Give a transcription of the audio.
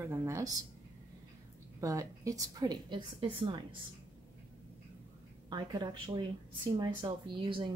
Than this, but it's pretty. It's nice. I could actually see myself using